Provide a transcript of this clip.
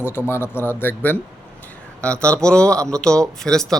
মান আপনারা দেখবেন। তারপরেও আমরা তো ফেরেস্তা।